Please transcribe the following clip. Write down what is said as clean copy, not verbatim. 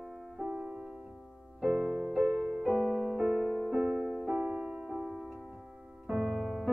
(no speech)